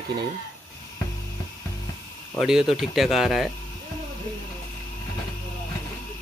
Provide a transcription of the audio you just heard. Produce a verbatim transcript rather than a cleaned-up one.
कि नहीं। ऑडियो तो ठीक ठाक आ रहा है।